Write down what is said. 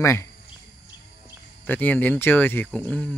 Mẻ. Tất nhiên đến chơi thì cũng.